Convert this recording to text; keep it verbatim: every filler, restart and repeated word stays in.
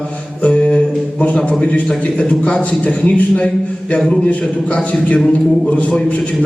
y, można powiedzieć, takiej edukacji technicznej, jak również edukacji w kierunku rozwoju przedsiębiorczości.